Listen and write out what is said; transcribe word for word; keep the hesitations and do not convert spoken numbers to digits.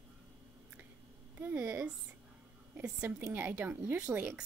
This is something I don't usually expect.